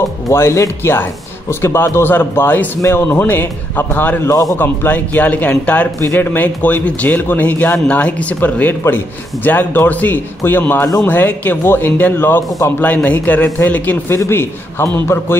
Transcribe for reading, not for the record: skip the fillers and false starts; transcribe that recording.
Violet किया है। उसके बाद 2022 में उन्होंने अब हमारे लॉ को कंप्लाई किया, लेकिन एंटायर पीरियड में कोई भी जेल को नहीं गया, ना ही किसी पर रेड पड़ी। जैक डोर्सी को यह मालूम है कि वो इंडियन लॉ को कंप्लाई नहीं कर रहे थे, लेकिन फिर भी हम उन पर कोई